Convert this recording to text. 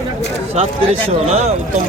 3700 না উত্তম।